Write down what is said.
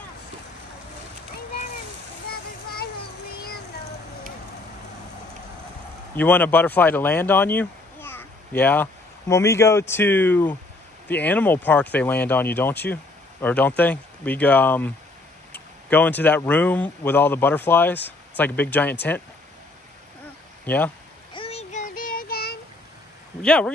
I got a butterfly to land on me. You want a butterfly to land on you? Yeah. Yeah. When we go to the animal park, they land on you, don't you? Or don't they? We go into that room with all the butterflies. It's like a big giant tent. Yeah? Can we go there again? Yeah, we're